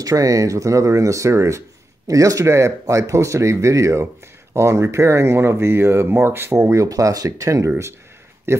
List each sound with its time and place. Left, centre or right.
0.0 s speech: right
8.5 s speech: right